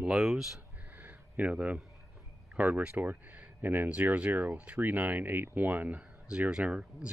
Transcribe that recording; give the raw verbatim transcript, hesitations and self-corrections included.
Lowe's, you know, the hardware store, and then zero zero three nine eight one, zero zero.